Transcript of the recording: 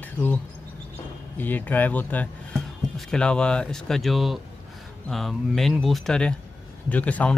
Through ये drive होता है। उसके अलावा इसका जो मेन बूस्टर है जो कि साउंड।